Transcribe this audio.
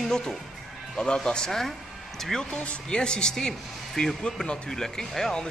Auto. Wat wil dat zeggen? Twee auto's, één systeem. Veel goedkoper natuurlijk, hè. Ah ja, anders.